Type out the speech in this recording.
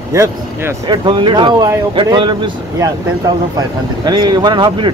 Yes. Yes. 8,000 liter. Now I operate. 8,000 means? Yeah, 10,500. Any 1.5 minute.